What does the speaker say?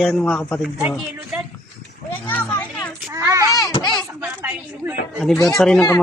Yan mga kapatid ko. Anniversary ng.